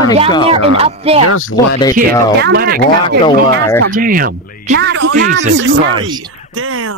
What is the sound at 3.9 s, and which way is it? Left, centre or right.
Speech, right.